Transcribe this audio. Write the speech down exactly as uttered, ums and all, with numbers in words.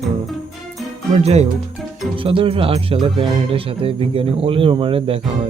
But যাই হোক, সতেরোশো আট সালে ফ্যারেনহাইটের সাথে বিজ্ঞানী ওলে রোমারের দেখা হয়।